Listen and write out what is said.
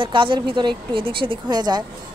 কাজের ভিতরে একটু এদিক সেদিক হয়ে যায়।